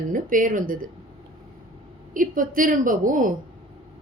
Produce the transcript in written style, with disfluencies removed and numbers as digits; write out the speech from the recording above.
பேர் வந்தது. இப்போ திரும்பவும்.